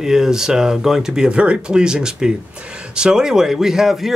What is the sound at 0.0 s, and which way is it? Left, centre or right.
Speech, centre.